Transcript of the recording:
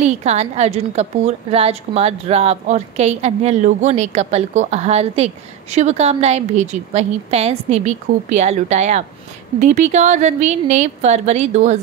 अली खान, अर्जुन कपूर, राजकुमार राव और कई अन्य लोगों ने कपल को हार्दिक शुभकामनाएं भेजी। वहीं फैंस ने भी खूब प्यार लुटाया। दीपिका और रणवीर ने फरवरी 2000।